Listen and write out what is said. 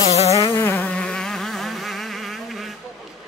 (no speech)